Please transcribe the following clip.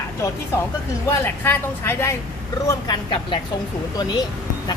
โจทย์ที่ 2 ก็คือว่า rack ข้างต้องใช้ได้ร่วมกันกับ rack ทรงศูนย์ตัวนี้นะ